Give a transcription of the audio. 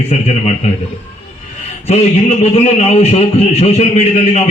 ವಿಸರ್ಜನೆ ಮಾಡ್ತಾ ಇದ್ದೇವೆ. ಸೊ ಇನ್ನು ಮೊದಲು ನಾವು ಸೋಷಿಯಲ್ ಮೀಡಿಯಾದಲ್ಲಿ ನಾವು.